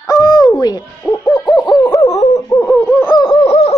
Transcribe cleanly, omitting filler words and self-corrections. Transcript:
Ooh, ooh, ooh, ooh, ooh, ooh, ooh, ooh, ooh, ooh.